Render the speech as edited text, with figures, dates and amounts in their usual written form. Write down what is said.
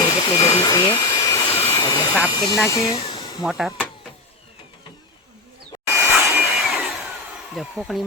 કેટલી બધી છે, એટલે સાફ કરી નાખે મોટર. જો ફૂંકણી.